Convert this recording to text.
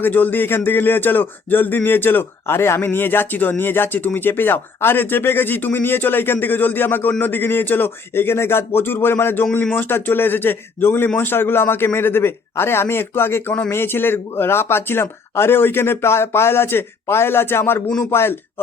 জলদি এখান থেকে নিয়ে চলো, জলদি নিয়ে চলো। আরে আমি নিয়ে যাচ্ছি তো, নিয়ে যাচ্ছি, তুমি চেপে যাও। আরে চেপে গেছি, তুমি নিয়ে চলো এখান থেকে, জলদি আমাকে অন্যদিকে নিয়ে চলো। এখানে গাছ প্রচুর পরিমাণে জঙ্গলি মনস্টার চলে এসেছে, জঙ্গলি মনস্টারগুলো আমাকে মেরে দেবে। আরে আমি একটু আগে কোনো মেয়ে ছেলের রা পাচ্ছিলাম। আরে ওইখানে পায়েল আছে, পায়েল আছে, আমার বুনু পায়েল।